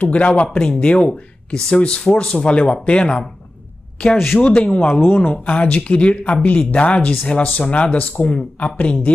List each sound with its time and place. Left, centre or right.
0.0 s speech: left
4.4 s speech: left